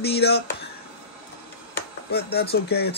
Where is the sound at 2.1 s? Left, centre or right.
Left.